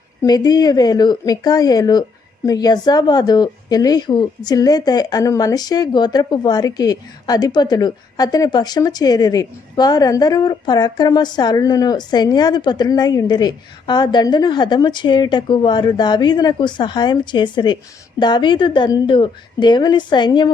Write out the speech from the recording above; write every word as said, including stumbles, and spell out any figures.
మెదీయవేలు, మిఖాయేలు, Jozabad, Elihu, జిల్లెతై అను మనష్షే గోత్రపు వారికి అధిపతులు అతని పక్షము చేరిరి. వారందరూ పరాక్రమశాలులను సైన్యాధిపతులునై ఉండిరి. ఆ దండును హతము చేయుటకు వారు దావీదునకు సహాయం చేసిరి. దావీదు దండు దేవుని సైన్యము.